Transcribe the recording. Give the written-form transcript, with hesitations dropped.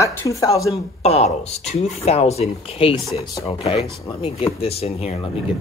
Not 2,000 bottles, 2,000 cases, okay? So let me get this in here and let me get